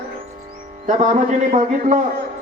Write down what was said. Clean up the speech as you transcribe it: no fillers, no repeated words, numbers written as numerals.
त्या बाबाजींनी बघितलं.